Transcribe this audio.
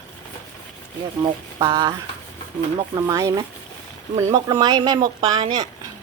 เรียกหมกปลาเหมือนหมกหน่อไม้ไหม เหมือนหมกหน่อไม้แม่หมกปลาเนี่ย